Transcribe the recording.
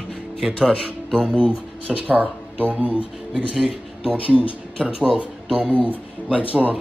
Can't touch, don't move, such car, don't move. Niggas hate, don't choose. 10 and 12, don't move. Lights on.